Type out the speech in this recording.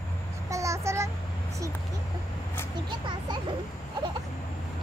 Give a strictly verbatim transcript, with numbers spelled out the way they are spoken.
Pero solo chiquito. Chiquito.